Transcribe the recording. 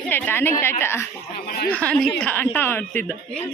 ಟಾಟ ಆನೆಗೆ ಟಾಟ, ಆನೆಗೆ ಟಾಟ ಮಾಡ್ತಿದ್ದ.